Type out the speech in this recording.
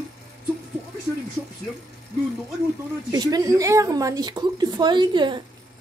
Zum Vorbestellen im Shop hier. Nur 999 Ich bin ein Ehrenmann, ich gucke die Folge.